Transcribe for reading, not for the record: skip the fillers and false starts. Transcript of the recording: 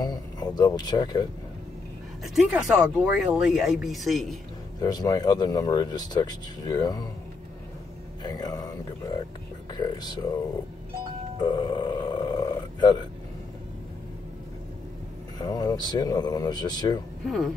I'll double check it. I think I saw a Gloria Lee ABC. There's my other number I just texted you. Hang on, go back. Okay, so, edit. No, I don't see another one. There's just you.